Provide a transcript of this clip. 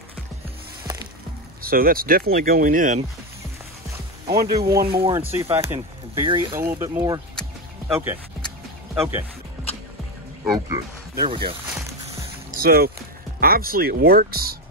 So that's definitely going in. I want to do one more and see if I can bury it a little bit more. Okay. Okay. Okay. There we go. So obviously it works.